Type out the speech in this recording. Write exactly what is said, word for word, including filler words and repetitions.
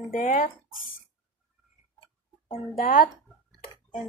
That, and that, and